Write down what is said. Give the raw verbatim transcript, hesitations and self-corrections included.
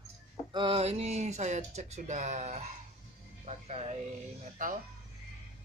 Uh, ini saya cek sudah pakai metal.